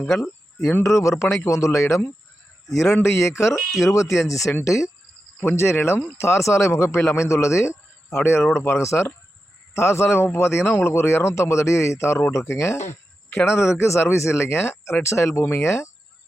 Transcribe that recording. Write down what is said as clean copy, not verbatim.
இன்று விற்பனைக்கு வந்துள்ள இடம் 2 ஏக்கர் 25 சென்ட்டு புஞ்சை நிலம், தார் சாலை முகப்பில் அமைந்துள்ளது. அப்படியே ரோடு பாருங்கள் சார். தார் சாலை முகப்பு பார்த்தீங்கன்னா உங்களுக்கு ஒரு 250 அடி தார் ரோடு இருக்குங்க. கிணறு இருக்குது, சர்வீஸ் இல்லைங்க. Red soil பூமிங்க.